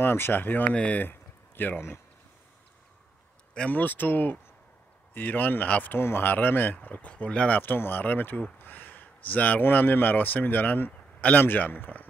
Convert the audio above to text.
هم شهریان گرامی، امروز تو ایران هفتم محرمه، کلا هفتم محرمه. تو زرغون هم یه مراسمی دارن، علم جمع می‌کنن.